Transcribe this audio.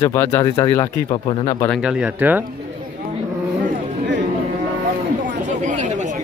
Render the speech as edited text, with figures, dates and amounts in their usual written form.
Coba cari-cari lagi babon anak barangkali ada.